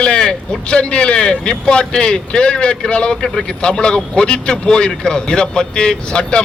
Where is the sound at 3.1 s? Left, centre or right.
Centre.